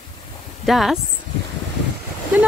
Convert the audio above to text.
Das